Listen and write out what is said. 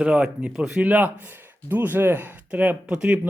Квадратні профіля. Дуже потрібно.